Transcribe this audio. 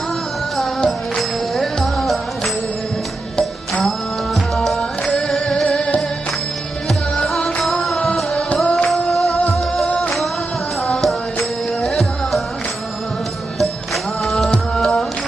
Hare Hare, Hare Rama, Hare Rama, Rama.